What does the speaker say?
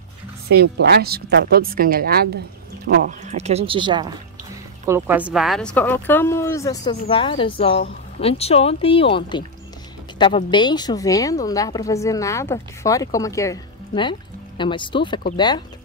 Sem o plástico, tava toda escangalhada. Ó, aqui a gente já colocou as varas. Colocamos essas varas, ó, anteontem e ontem. Que tava bem chovendo, não dava pra fazer nada aqui fora. E como aqui é, né? É uma estufa, é coberta.